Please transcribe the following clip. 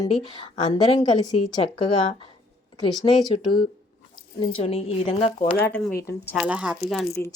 అందరం కలిసి చక్కగా కృష్ణయ్య చుట్టూ నుంచొని ఈ విధంగా కోలాటం వేయటం చాలా హ్యాపీగా అనిపించింది.